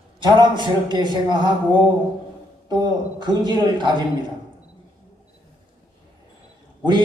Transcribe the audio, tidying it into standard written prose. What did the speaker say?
자랑스럽게 생각하고 또 긍지를 가집니다. 우리.